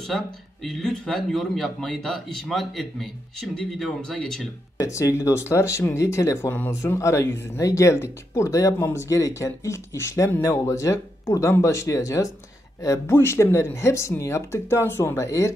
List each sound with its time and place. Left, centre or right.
0.1 s a man's voice: centre
4.7 s speech: left
13.0 s speech: left